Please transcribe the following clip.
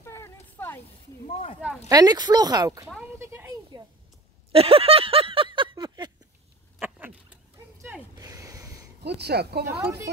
Er nu 5. Mooi. Ja. En ik vlog ook. Waarom moet ik er eentje? Ik heb twee. Goed zo, kom maar goed.